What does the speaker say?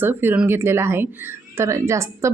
फिरून घेतलेलं आहे. तर जास्त.